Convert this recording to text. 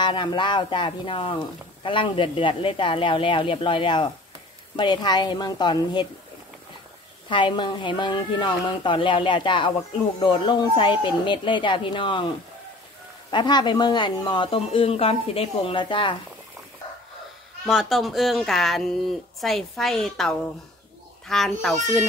น้ำลาวจ้าพี่น้อง กำลังเดือดๆ เลยจ้า แล้วแล้วเรียบร้อยแล้ว บ่ได้ถ่ายให้เบิ่งตอนเฮ็ด ถ่ายให้เบิ่งพี่น้องเบิ่งตอนแล้วแล้วจ้า เอาลูกโดดลงใส่เป็นเม็ดเลยจ้าพี่น้อง ไปพาไปเบิ่งอันหม้อต้มอึ่งก่อน สิได้ปรุงแล้วจ้า หม้อต้มอึ่งกะอันใส่ไฟเตาถ่านเตาฟืน